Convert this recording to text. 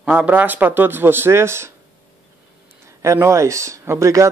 Um abraço para todos vocês. É nóis. Obrigado.